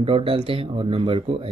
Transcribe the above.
Dot डालते हैं और नंबर को।